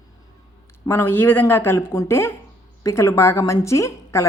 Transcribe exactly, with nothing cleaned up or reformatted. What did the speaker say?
మనం ఈ విధంగా కలుపుకుంటే పిక్కలు బాగా మంచి కలర్.